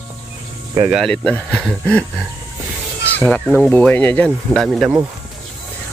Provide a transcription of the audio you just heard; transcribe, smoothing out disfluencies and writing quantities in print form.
Gagalit na. Sarap ng buhay niya dyan. Dami damo.